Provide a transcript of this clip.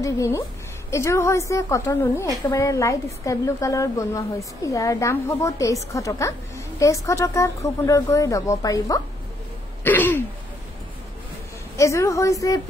Evening. এইযোৰ হৈছে cotton নুনি, একেবাৰে light sky blue কালাৰত বনোৱা হৈছে। ইয়াৰ দাম হ'ব 2300 টকা। 2300 টকাত খুব সুন্দৰকৈ ল'ব পাৰিব। এযোৰ হৈছে।